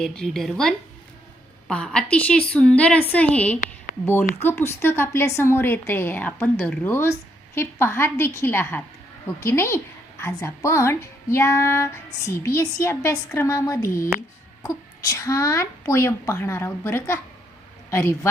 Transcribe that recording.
Reader one. पहा, अतिशय सुंदर असं हे बोलकं पुस्तक आपल्यासमोर येतं आहे. आपण दररोज हे पाहत देखील आहात, हो की नाही? आज आपण या CBSE अभ्यासक्रमामधील खूप छान पोयम पाहणार आहोत बरं का. अरे वा.